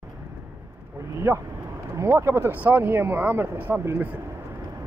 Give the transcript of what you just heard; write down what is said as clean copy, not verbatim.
وياه مواكبة الحصان هي معاملة الحصان بالمثل.